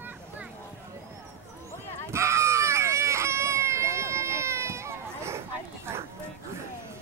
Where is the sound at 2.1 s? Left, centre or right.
Right.